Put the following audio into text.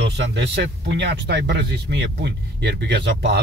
80 punjač taj brzi smije punj, jer bi ga zapalio.